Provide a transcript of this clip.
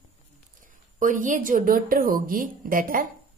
और ये जो डॉटर होगी that are.